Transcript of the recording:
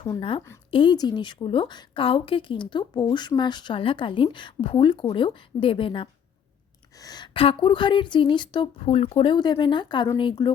সোনা, এই জিনিসগুলো কাউকে কিন্তু পৌষ মাস চলাকালীন ভুল করেও দেবে না। ঠাকুর ঘরের জিনিস তো ভুল করেও দেবে না, কারণ এইগুলো।